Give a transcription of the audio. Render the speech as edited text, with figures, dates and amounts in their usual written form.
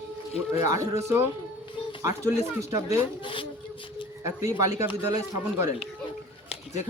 1848 খ্রিস্টাব্দে একটি বালিকা বিদ্যালয় স্থাপন করেন। যেখানে।